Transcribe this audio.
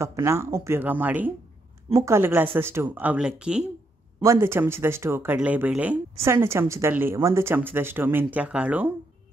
ಕಪ್ನ ಉಪಯೋಗ ಮಾಡಿ. 3/4 ಗ್ಲಾಸಷ್ಟು ಅವಲಕ್ಕಿ, 1 ಚಮಚದಷ್ಟು ಕಡಲೆಬೇಳೆ, ಸಣ್ಣ ಚಮಚದಲ್ಲಿ 1 ಚಮಚದಷ್ಟು ಮೆಂತ್ಯಕಾಳು.